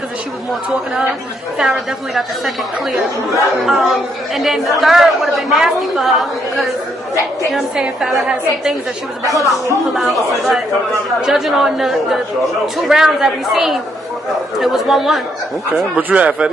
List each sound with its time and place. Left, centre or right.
1.6 s a woman's voice: centre
9.5 s a woman's voice: centre
16.0 s speech: centre